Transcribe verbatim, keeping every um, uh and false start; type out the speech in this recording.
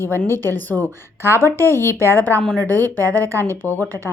ఇవన్నీ తెలుసు. కాబట్టే ఈ పేద బ్రాహ్మణుడి పేదరికాన్ని పోగొట్టడానికి.